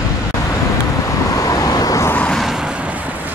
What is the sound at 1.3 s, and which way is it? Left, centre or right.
Vehicle, left.